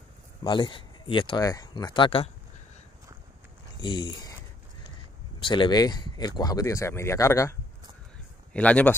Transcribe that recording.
¿Vale? Y esto es una estaca y se le ve el cuajo que tiene, o sea, media carga. El año pasado.